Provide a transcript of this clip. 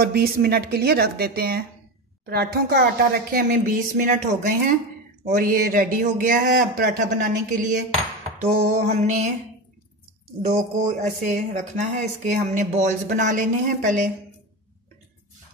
और 20 मिनट के लिए रख देते हैं। पराठों का आटा रखे हमें 20 मिनट हो गए हैं और ये रेडी हो गया है अब पराठा बनाने के लिए। तो हमने डो को ऐसे रखना है, इसके हमने बॉल्स बना लेने हैं पहले।